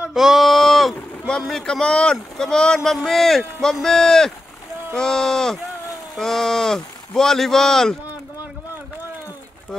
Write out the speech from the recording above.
Oh mummy, come on, come on mummy, mummy. Oh, volleyball. Come on, come on, come on, come on.